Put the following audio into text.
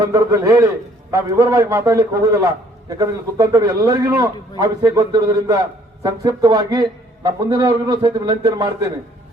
ಸಂದರ್ಭದಲ್ಲಿ ಹೇಳಿ ನಾವು ವಿವರವಾಗಿ ಮಾತಾಡ್ಲಿಕ್ಕೆ ಹೋಗುದಿಲ್ಲ. ಯಾಕಂದ್ರೆ ಇಲ್ಲಿ ಕೂತಂತವ್ರು ಎಲ್ಲರಿಗೂ ಆ ವಿಷಯ ಗೊತ್ತಿರೋದ್ರಿಂದ ಸಂಕ್ಷಿಪ್ತವಾಗಿ ನಮ್ಮ ಮುಂದಿನವ್ರಿಗೂ ಸಹಿತ ವಿನಂತಿಯನ್ನು ಮಾಡ್ತೇನೆ.